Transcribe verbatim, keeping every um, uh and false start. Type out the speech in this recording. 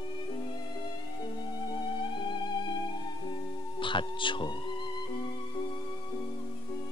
파초.